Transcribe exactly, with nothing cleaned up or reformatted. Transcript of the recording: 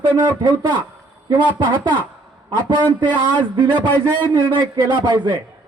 न ठेवता किंवा पाहता आपण ते आज दिलं पाहिजे, निर्णय केला पाहिजे.